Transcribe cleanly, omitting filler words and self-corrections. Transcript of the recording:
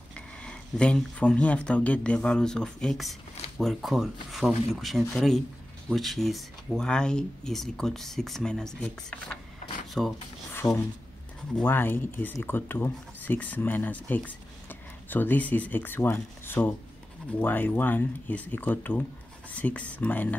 Then from here, after we get the values of x, we'll call from equation 3, which is y is equal to 6 minus x. So from y is equal to 6 minus x, so this is x1, so y1 is equal to 6 minus.